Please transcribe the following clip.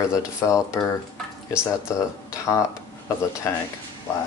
The developer is at the top of the tank.